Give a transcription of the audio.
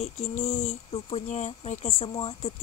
Kini rupanya mereka semua.